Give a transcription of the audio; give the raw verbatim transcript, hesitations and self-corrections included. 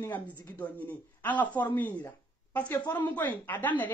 Ka musique dɔ ɲini, an ka forme in yira, parce que forme ko in a daminɛ.